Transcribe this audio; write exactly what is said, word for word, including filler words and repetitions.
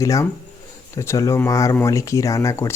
দিলাম। তো চলো, মা আর মলি কি রান্না করছে।